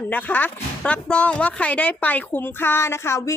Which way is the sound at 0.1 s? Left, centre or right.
Left.